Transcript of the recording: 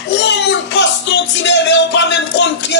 Ou on moun poste yon ti bebe ou pa menm konn pye.